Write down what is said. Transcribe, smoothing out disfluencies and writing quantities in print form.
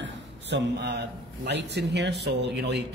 Some lights in here, so you know you